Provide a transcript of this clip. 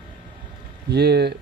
ये।